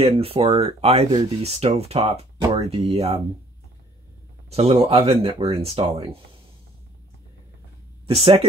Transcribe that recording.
In for either the stovetop or the little oven that we're installing. The second